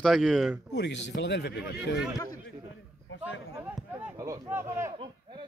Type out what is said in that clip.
Πού ήρθες, στη Φιλαδέλφεια πήγα.